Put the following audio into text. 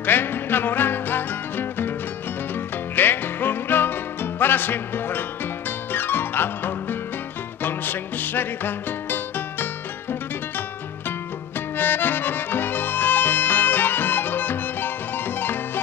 Que enamorada le juro para siempre amor con sinceridad.